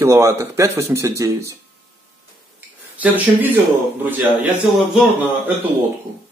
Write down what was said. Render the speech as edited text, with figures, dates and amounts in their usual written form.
киловаттах 5,89. В следующем видео, друзья, я сделаю обзор на эту лодку.